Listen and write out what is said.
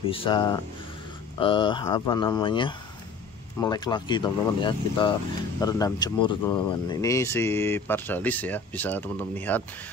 Bisa apa namanya, melek lagi teman-teman ya. Kita rendam jemur teman-teman. Ini si Pardalis ya, bisa teman-teman lihat.